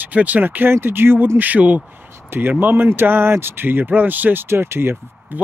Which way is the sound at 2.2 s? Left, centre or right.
Right.